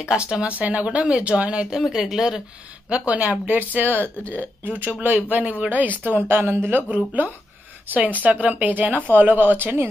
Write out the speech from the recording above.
Customers అయినా కూడా మీరు జాయిన్ అయితే మీకు రెగ్యులర్గా కొన్ని అప్డేట్స్ యూట్యూబ్లో ఇవ్వని కూడా ఇస్తూ ఉంటాను అందులో గ్రూప్లో. So Instagram page అయినా ఫాలో కావచ్చండి.